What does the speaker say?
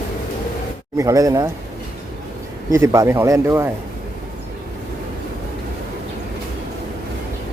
มีของเล่นด้วยนะ20 บาทมีของเล่นด้วย